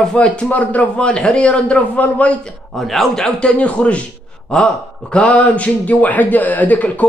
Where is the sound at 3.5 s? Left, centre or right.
Left.